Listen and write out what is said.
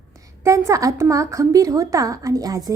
त्यांचा आत्मा खंबीर होता आणि आजही.